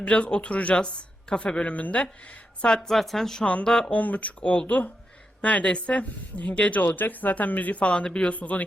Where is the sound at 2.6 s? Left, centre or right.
Centre.